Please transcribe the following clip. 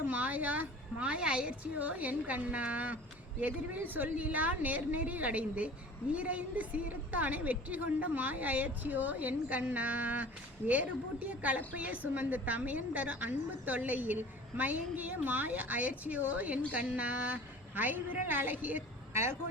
மாய அயற்சியோ என் கண்ணா. எதிர்வில் சொல்லிலா நேர்நெறி அடைந்து ஈரைந்து சீரத்தானை வெற்றி கொண்ட மாய அயற்சியோ என் கண்ணா. ஏறு பூட்டிய கலப்பையை சுமந்த தமையன் தரும் அன்பு தொல்லையில் மயங்கிய மாய அயற்சியோ என் கண்ணா. ஐவிரல் அழகிய அழகொளி.